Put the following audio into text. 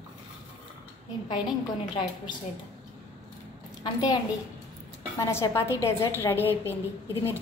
దీనిపైన ఇంకొన్ని dry fruits వేద్దాం. అంతే అండి, మన చపాతీ డెజర్ట్ రెడీ అయిపోయింది. ఇది మీరు